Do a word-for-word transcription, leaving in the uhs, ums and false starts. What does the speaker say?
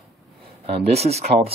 Um, this is called